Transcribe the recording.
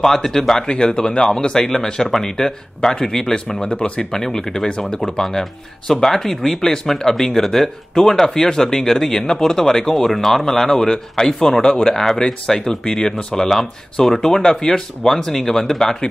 பார்த்துட்டு battery health வந்து அவங்க சைடில் மெஷர் பண்ணிட்டு பேட்டரி ரீப்ளேஸ்மெண்ட் வந்து ப்ரொசீட் பண்ணி உங்களுக்கு டிவைஸை வந்து கொடுப்பாங்க. So battery replacement அப்படிங்கிறது 2.5 இயர்ஸ் அப்படிங்கிறது என்ன பொறுத்த வரைக்கும் ஒரு நார்மலான ஒரு ஐஃபோனோட ஒரு ஆவரேஜ் சைக்கிள் பீரியட்னு சொல்லலாம். ஸோ ஒரு 2.5 இயர்ஸ் ஒன்ஸ் நீங்கள் வந்து பேட்டரி